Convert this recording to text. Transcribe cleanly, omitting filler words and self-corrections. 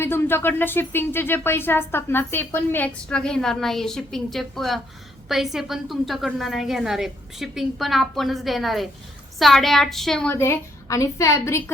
मी तुमच्याकडनं शिपिंगचे जे पैसे असतात ना, ते पण मी एक्स्ट्रा घेणार नाहीये. शिपिंगचे पैसे पण तुमच्याकडनं नाही घेणार आहे. शिपिंग पण आपणच देणार आहे. 850 मध्ये आणि फॅब्रिक.